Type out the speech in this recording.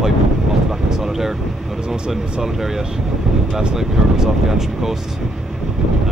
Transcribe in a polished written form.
Pipe off the back of Solitaire. Now there's no sign of Solitaire yet. Last night we heard it was off the Antrim coast.